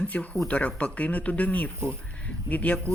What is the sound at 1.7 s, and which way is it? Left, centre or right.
Speech, right.